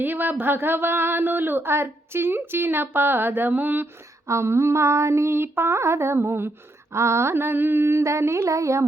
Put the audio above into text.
శివ భగవానులు అర్చించిన పాదము అమ్మా నీ పాదము ఆనంద నిలయము.